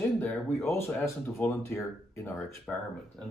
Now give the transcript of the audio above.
In there, we also asked them to volunteer in our experiment. And